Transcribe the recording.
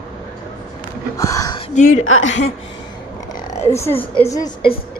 Dude, this is.